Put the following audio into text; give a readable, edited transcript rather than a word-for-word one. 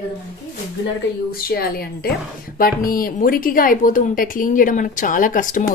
మనకి రెగ్యులర్గా యూస్ చేయాలి అంటే వాటిని మురికిగా అయిపోతూ ఉంటే క్లీన్ చేయడం మనకు చాలా కష్టం.